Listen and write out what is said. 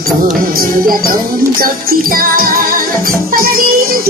こりゃどんときた。パラリン。